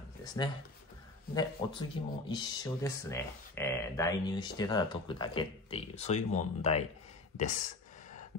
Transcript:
ですね。で、お次も一緒ですね。代入してただ解くだけっていう、そういう問題です。